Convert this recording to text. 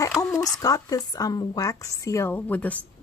I almost got this wax seal with this.